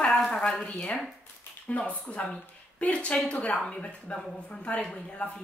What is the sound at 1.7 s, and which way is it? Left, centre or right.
Speech, left.